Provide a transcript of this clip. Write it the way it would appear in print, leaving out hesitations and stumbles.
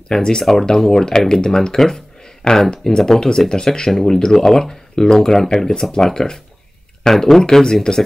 And this is our downward aggregate demand curve. And in the point of the intersection, we'll draw our long run aggregate supply curve. And all curves intersect.